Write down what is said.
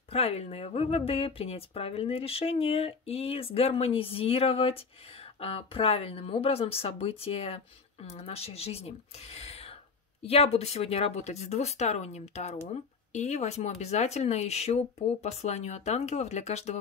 Правильные выводы, принять правильные решения и сгармонизировать правильным образом события нашей жизни. Я буду сегодня работать с двусторонним таро и возьму обязательно еще по посланию от ангелов для каждого.